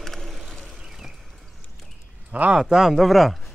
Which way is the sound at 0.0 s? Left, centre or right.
Centre.